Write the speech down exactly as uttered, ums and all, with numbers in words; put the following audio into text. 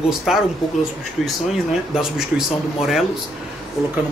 Gostaram um pouco das substituições, né? Da substituição do Morelos, colocando